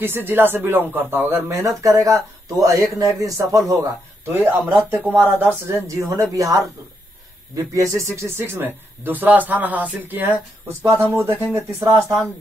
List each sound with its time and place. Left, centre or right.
0.0 s a man's voice: right
4.3 s speech: right
5.7 s a man's voice: right
11.5 s speech: right